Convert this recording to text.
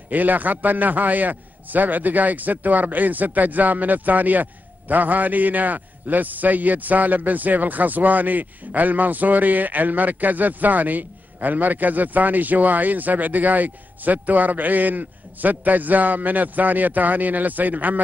إلى خط النهاية 7 دقائق 46 6 أجزاء من الثانية. تهانينا للسيد سالم بن سيف الخصواني المنصوري المركز الثاني. المركز الثاني شواهين 7 دقائق 46 6 أجزاء من الثانية. تهانينا للسيد محمد.